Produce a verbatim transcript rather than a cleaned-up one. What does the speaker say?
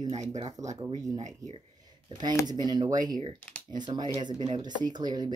Unite, but I feel like a reunite here. The pain's been in the way here, and somebody hasn't been able to see clearly. But